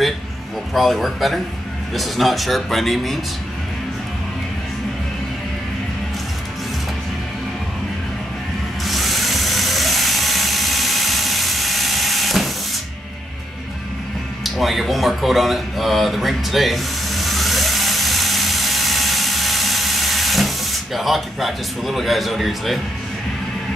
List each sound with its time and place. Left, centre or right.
0.7 s speech: centre
8.8 s drill: centre
14.4 s a sound: centre